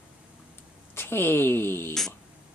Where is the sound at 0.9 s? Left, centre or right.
Left.